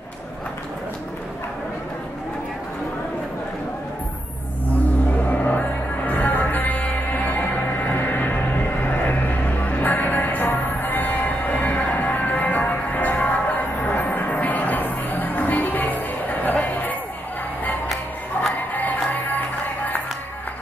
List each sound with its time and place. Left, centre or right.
5.3 s music: left
16.6 s a sound: left
18.7 s music: left